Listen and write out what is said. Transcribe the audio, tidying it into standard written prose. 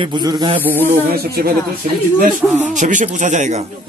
बुजुर्ग हैं, बुबू लोग हैं, सबसे पहले तो सभी जितने सभी से पूछा जाएगा।